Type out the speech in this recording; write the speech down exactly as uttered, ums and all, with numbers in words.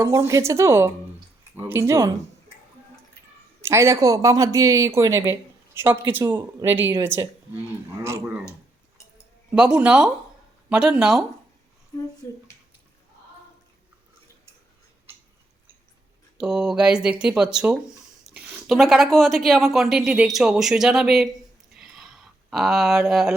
গরম গরম খেয়েছে তো তিনজন। এই দেখো, বাম হাত দিয়ে ইয়ে করে নেবে, সব কিছু রেডি রয়েছে। বাবু নাও, মাটন নাও। তো গাইজ দেখতেই পাচ্ছ, তোমরা কারা কোথা থেকে আমার কন্টেন্টটি দেখছো অবশ্যই জানাবে। আর।